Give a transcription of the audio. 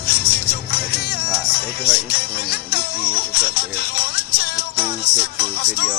That joint was hot. Go to her Instagram. You see it. It's up there. The cool pictures, video.